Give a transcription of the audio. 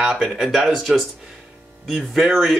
Happen, and that is just the very